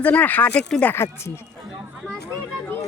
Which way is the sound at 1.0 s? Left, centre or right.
Left.